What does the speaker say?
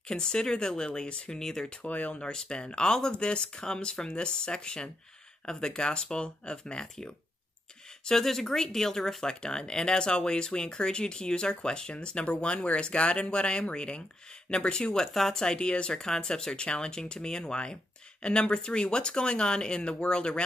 Consider the lilies who neither toil nor spin. All of this comes from this section of the Gospel of Matthew. So there's a great deal to reflect on, and as always, we encourage you to use our questions. Number one, where is God in what I am reading? Number two, what thoughts, ideas, or concepts are challenging to me and why? And number three, what's going on in the world around